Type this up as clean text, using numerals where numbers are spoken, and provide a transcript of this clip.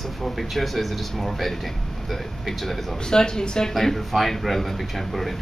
For pictures, or is it just more of editing the picture that is already? Search, insert. Like you have to find relevant picture and put it into.